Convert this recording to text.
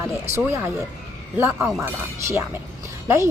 တဲ့အစိုးရရဲ့လက်အောက်မှာသာရှိရမယ်။လက်ရှိ။